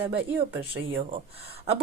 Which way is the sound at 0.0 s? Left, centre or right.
Right.